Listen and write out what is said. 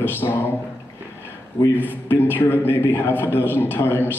Song. We've been through it maybe half a dozen times.